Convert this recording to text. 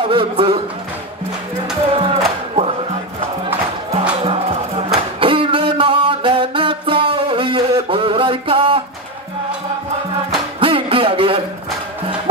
Gũtũ. Ithe no nene ta ũiye mũraika thingiagĩe.